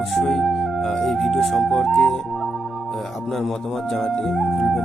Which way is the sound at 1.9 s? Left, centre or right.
Centre.